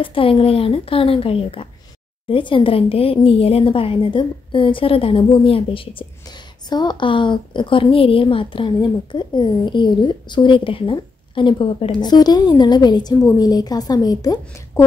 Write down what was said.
സ്ഥലങ്ങളിലാണ് കാണാൻ കഴിയുക. ഇത് ചന്ദ്രന്റെ നിഴൽ എന്ന് പറയുന്നത് ചെറുതാണ് ഭൂമിയെ അപേക്ഷിച്ച്. സോ കുറഞ്ഞ ഏരിയയിൽ മാത്രമാണ് നമുക്ക് ഈ ഒരു സൂര്യഗ്രഹണം അനുഭവപ്പെടുന്നത്. സൂര്യനിൽ നിന്നുള്ള വെളിച്ചം ഭൂമിയിലേക്ക് ആ സമയത്ത്.